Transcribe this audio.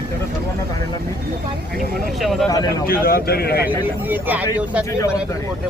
त्यांना सर्वांना काढायला मी आणि मनुष्यवधाचा तुमची जबाबदारी राहील. येत्या 8 दिवसात मी बऱ्यापैकी मोठे.